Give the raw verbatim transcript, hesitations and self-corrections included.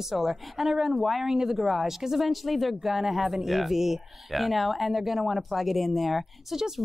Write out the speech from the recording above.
Solar. And I run wiring to the garage because eventually they're gonna have an Yeah. E V, Yeah. you know, and they're gonna wanna plug it in there. So just